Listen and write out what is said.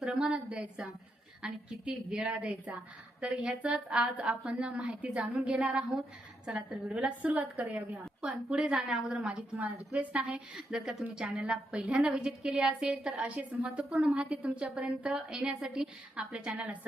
प्रमाणात द्यायचा आणि किती वेळा द्यायचा, तर ह्याचाच आज आपण माहिती जाणून घेणार आहोत. चला तर व्हिडिओला सुरुवात करूया घ्या. पण पुढे जाण्या अगोदर माझी तुम्हाला रिक्वेस्ट आहे, जर का तुम्ही चॅनलला पहिल्यांदा व्हिजिट केली असेल तर अशीच महत्त्वपूर्ण माहिती तुमच्यापर्यंत येण्यासाठी आपल्या चॅनलला.